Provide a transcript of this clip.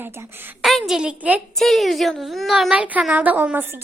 Öncelikle televizyonunuzun normal kanalda olması.